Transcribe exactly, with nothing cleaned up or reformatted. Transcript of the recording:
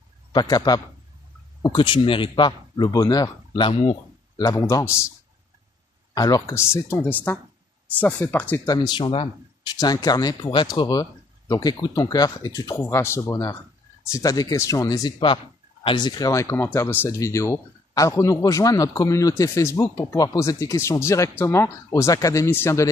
pas capable ou que tu ne mérites pas le bonheur, l'amour, l'abondance. Alors que c'est ton destin, ça fait partie de ta mission d'âme. Tu t'es incarné pour être heureux, donc écoute ton cœur et tu trouveras ce bonheur. Si tu as des questions, n'hésite pas à les écrire dans les commentaires de cette vidéo, à nous rejoindre notre communauté Facebook pour pouvoir poser tes questions directement aux académiciens de